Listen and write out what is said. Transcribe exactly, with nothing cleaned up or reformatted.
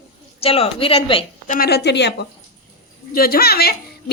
ચલો વિરાજભાઈ, તમારે હથેળી આપો. જોજો હવે.